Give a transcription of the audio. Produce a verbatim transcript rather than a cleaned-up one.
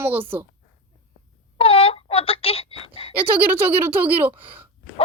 먹었어. 어, 어떡해. 야, 저기로, 저기로, 저기로.